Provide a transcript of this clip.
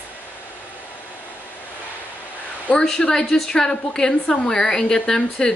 Or should I just try to book in somewhere and get them to